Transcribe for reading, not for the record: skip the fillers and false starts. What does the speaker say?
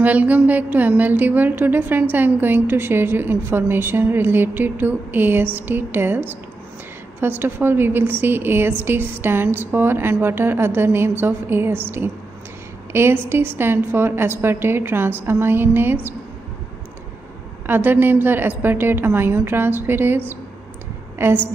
Welcome back to MLT World. Today friends, I am going to share you information related to AST test. First of all, we will see AST stands for and what are other names of AST. AST stands for aspartate transaminase. Other names are aspartate aminotransferase,